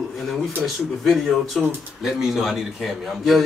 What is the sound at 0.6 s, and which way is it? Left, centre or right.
A man's voice, centre.